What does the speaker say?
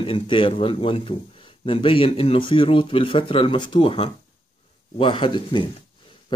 Interval 1 2. بدنا نبين انه في root بالفترة المفتوحة 1 2.